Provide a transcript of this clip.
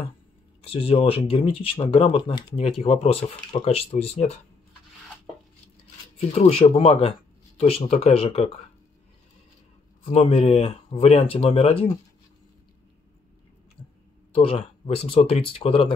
Все сделано очень герметично, грамотно, никаких вопросов по качеству здесь нет. Фильтрующая бумага точно такая же, как в варианте номер 1. Тоже 830 квадратных.